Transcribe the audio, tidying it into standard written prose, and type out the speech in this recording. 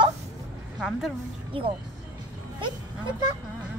마음대로 해. 이거. 했다? 응.